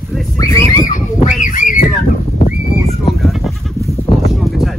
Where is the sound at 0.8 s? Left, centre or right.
Left.